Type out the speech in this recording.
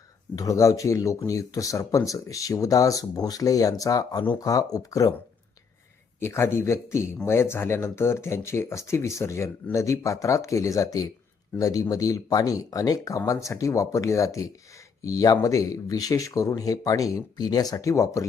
धुळगावचे लोकनियुक्त सरपंच शिवदास भोसले यांचा अनोखा उपक्रम. एखादी व्यक्ती मयत झाल्यानंतर त्यांचे अस्थिविसर्जन नदीपात्रात केले जाते. नदीमधील पाणी अनेक कामांसाठी वापरले जाते. यामध्ये विशेष करून हे पाणी पिण्यासाठी वापरले.